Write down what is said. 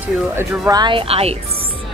To a dry ice.